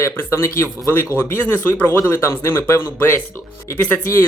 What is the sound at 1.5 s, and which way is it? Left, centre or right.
Speech, left.